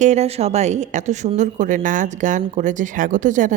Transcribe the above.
এরা সবাই এত সুন্দর করে নাচ গান করে যে স্বাগত জানালো।